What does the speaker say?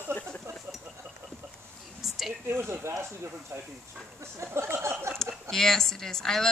You stay. It was a vastly different typing experience. Yes, it is. I love.